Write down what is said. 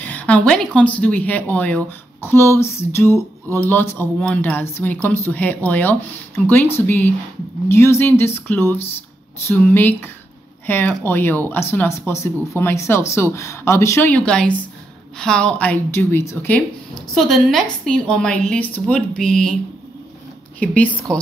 And when it comes to do with hair oil, cloves do a lot of wonders when it comes to hair oil. I'm going to be using these cloves to make hair oil as soon as possible for myself. So I'll be showing you guys how I do it. Okay, so the next thing on my list would be hibiscus.